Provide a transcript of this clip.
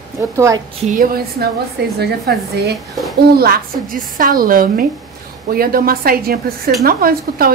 Eu tô aqui, eu vou ensinar vocês hoje a fazer um laço de salame. O Ian deu uma saidinha, por isso que vocês não vão escutar o